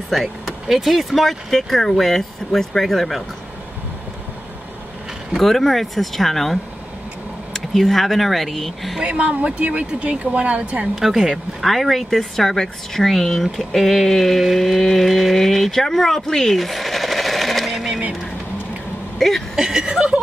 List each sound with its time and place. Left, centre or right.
0.1 s speech: centre
5.4 s speech: centre
9.0 s speech: right
11.0 s speech: centre
19.1 s speech: centre
19.5 s speech: centre